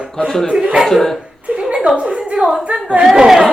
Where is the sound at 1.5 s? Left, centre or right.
Right.